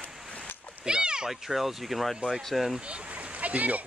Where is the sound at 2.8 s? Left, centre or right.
Right.